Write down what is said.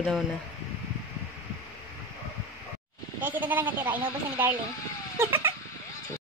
Daw na. Guys, ito na lang natira. Inubos na ni Darling.